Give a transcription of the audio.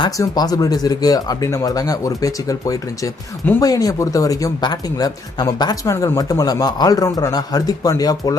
Maximum possibilities இருக்கு அப்படின்ற மாதிரி தாங்க ஒரு பேச்சுக்கள் போயிட்டு இருந்துச்சு. மும்பை அணியை பொறுத்த வரைக்கும் பேட்டிங்ல நம்ம பேட்ஸ்மேன்கள் மட்டும் இல்லாமல் ஆல்ரவுண்டரான ஹர்திக் பாண்டியா,